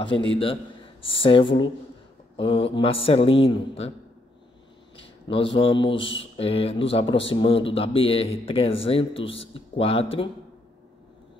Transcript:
Avenida Sérvulo Marcelino, né? Nós vamos nos aproximando da BR-304.